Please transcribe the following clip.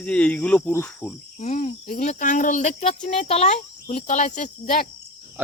যে এইগুলো পুরুষ ফুল। এগুলো কাংরোল দেখতে পাচ্ছি না এই তলায়, ফুলের তলায় সে দেখ।